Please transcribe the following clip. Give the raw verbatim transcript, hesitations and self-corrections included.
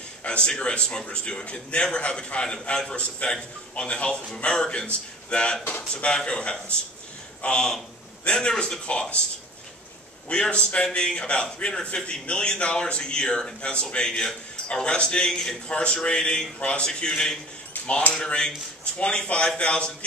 as cigarette smokers do. It can never have the kind of adverse effect on the health of Americans that tobacco has. Um, then there was the cost. We are spending about three hundred fifty million dollars a year in Pennsylvania arresting, incarcerating, prosecuting, monitoring twenty-five thousand people.